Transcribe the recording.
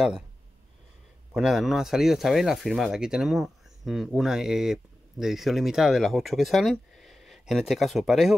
Pues nada, no nos ha salido esta vez la firmada. Aquí tenemos una de edición limitada de las 8 que salen. En este caso parejo.